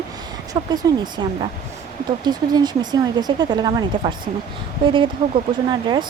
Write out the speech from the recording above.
সব কিছুই নিছি আমরা। তো কিছু জিনিস মিসিং হয়ে গেছে, তাহলে আমরা নিতে পারছি না। তো এদিকে দেখো গোপুসোনার ড্রেস।